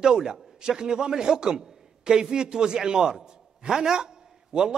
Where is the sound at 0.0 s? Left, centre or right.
Centre.